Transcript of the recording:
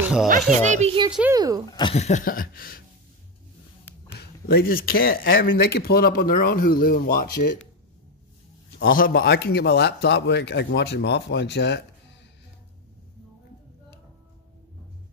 Why can't they be here too? They just can't. I mean, they could pull it up on their own Hulu and watch it. I can get my laptop. I can watch it in my offline chat.